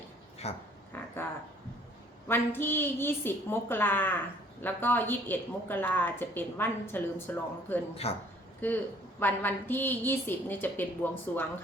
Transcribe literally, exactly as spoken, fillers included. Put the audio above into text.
ครับ ค่ะก็วันที่ ยี่สิบ มกราแล้วก็ ยี่สิบเอ็ด มกราจะเป็นวันเฉลิมฉลองเพิ่น ครับ คือวันวันที่ ยี่สิบนี่จะเป็นบวงสรวง